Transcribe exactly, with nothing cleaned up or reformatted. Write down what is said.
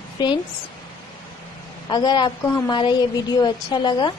Friends, अगर आपको हमारा ये वीडियो अच्छा लगा।